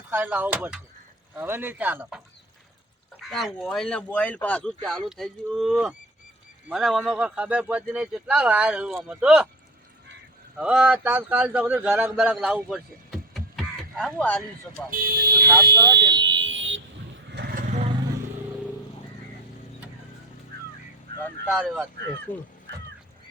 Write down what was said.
કાંઈ લાવવું પડશે, હવે નહીં ચાલે. ત્યાં ઓઇલ ને બોઇલ પાછું ચાલુ થઈ ગયું. મને આમાં કોઈ ખબર પડતી નહીં કેટલા વાર રહ્યું આમાં તો. હવે તાત્કાલ તો બધું ગરાક બરાક લાવવું પડશે. આવું આલ્યું છે પાછું સાફ કરવા દે ને. કંટાળે વાત.